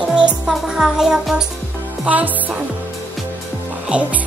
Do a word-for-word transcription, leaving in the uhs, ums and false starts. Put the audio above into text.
Mistä vähän hajoa pois. Tässä on tää yksi.